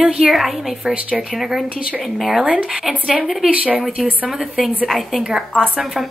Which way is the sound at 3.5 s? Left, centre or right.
Right.